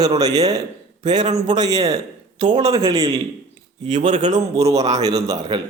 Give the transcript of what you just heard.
பேரன்புடைய தோழர்களில் இவர்களும் ஒருவராக இருந்தார்கள்.